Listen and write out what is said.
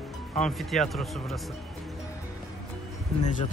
Amfitiyatrosu burası. Necat.